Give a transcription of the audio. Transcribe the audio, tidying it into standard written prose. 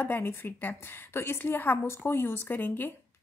Benefit है, तो इसलिए हम उसको यूज़ करेंगे।